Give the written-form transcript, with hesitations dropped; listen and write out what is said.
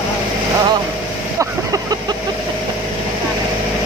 Oo.